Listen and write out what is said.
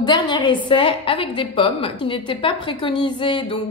Dernier essai avec des pommes qui n'étaient pas préconisées, donc.